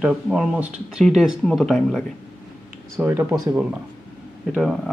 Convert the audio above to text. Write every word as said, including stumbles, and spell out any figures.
এটা almost three days মতো time লাগে। সো এটা পসিবল না এটা।